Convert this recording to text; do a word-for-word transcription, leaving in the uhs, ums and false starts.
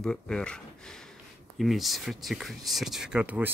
Б Р. Имеет сертификат восемь.